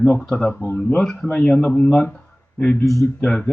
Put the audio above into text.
Noktada bulunuyor. Hemen yanında bulunan düzlüklerde.